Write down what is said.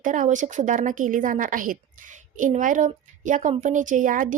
इतर आवश्यक सुधारणा केली जाणार आहेत. इन्व्हायरम या कंपनीचे याआधी.